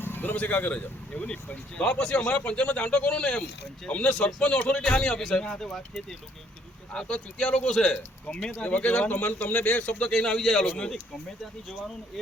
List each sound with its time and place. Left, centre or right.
0.0 s speech: left
4.7 s speech: centre
6.9 s speech: centre
10.1 s speech: centre